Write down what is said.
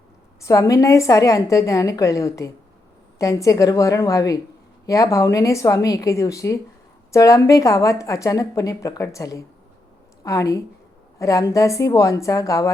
स्वामींना हे सारे अंतर्ज्ञानाने कळले होते. त्यांचे गर्वहरण व्हावे या भावनेने स्वामी एके दिवशी चळांबे गावात अचानकपणे प्रकट झाले आणि रामदासीबुवांचा गावात.